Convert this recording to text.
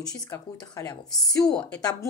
Получить какую-то халяву. Все, это.